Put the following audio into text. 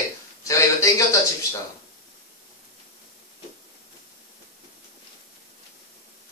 제가 이거 땡겼다 칩시다.